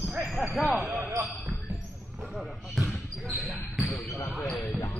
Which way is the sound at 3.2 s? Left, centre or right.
Centre.